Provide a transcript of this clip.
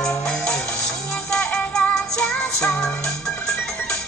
新年歌儿大家唱。